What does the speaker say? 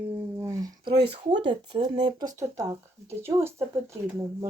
происходит, це не просто так. Для чогось це потрібно.